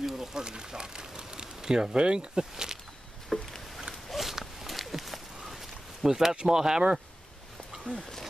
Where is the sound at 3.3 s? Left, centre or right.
Centre.